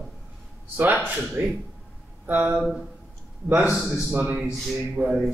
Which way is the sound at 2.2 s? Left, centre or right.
Right.